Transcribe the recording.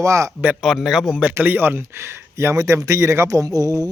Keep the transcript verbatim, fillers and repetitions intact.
ว่าแบตอ่อนนะครับผมแบตเตอรี่อ่อน ยังไม่เต็มที่นะครับผมโอ้